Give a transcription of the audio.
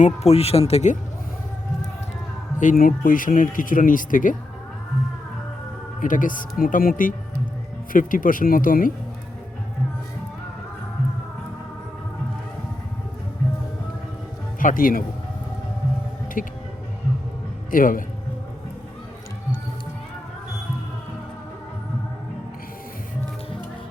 Note position থেকে, এই note পজিশনের কিছুটা নিচ থেকে এটাকে মোটামুটি 50% মতো আমি ফাটিয়ে নেব, ঠিক এভাবে।